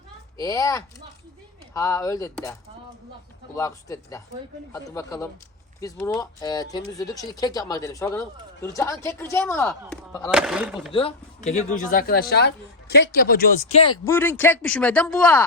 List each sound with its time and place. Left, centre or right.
0.3 s speech: centre
10.3 s speech: centre
10.9 s speech: left; by 15.4 s centre